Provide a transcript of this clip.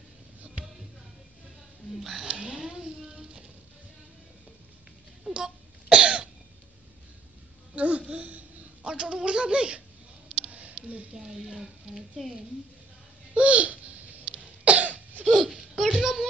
I don't know what's happening. Look at your curtain. Curtain.